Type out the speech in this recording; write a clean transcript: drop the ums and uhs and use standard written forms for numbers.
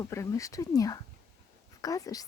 Добрими щодня. В казочці.